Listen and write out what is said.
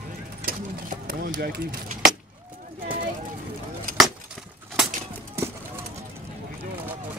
Come on, Jakey.